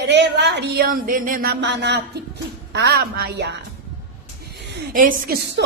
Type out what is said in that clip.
Eis que estou.